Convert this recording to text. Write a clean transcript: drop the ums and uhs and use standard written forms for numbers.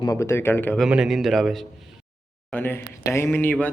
બતાવી, કારણ કે હવે મને નીંદર આવે છે. અને ટાઈમની વાત.